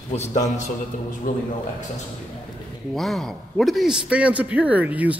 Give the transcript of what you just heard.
Was done so that there was really no excess weight added. Wow. What are these fans up here used